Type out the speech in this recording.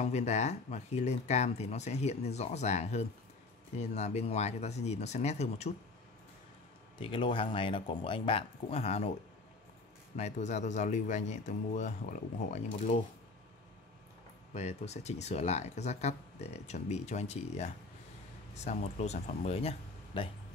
Trong viên đá và khi lên cam thì nó sẽ hiện lên rõ ràng hơn. Thế nên là bên ngoài chúng ta sẽ nhìn nó sẽ nét hơn một chút. Thì cái lô hàng này là của một anh bạn cũng ở Hà Nội. Này tôi ra tôi giao lưu với anh ấy, tôi mua gọi là ủng hộ anh ấy một lô. Về tôi sẽ chỉnh sửa lại cái giác cắt để chuẩn bị cho anh chị sang một lô sản phẩm mới nhé. Đây.